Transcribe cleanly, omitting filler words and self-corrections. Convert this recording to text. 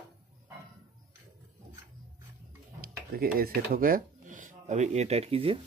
देखिए ये सेट हो गया। अभी ये टाइट कीजिए।